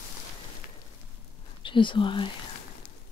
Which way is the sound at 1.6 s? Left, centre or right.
Centre.